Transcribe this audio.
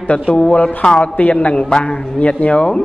ទទួលផលទាននឹងបានញាតិញោម។